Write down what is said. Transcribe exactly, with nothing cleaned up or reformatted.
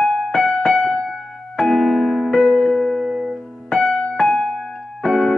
(no speech)